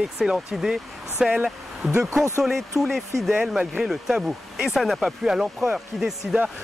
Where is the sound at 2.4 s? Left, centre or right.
Centre.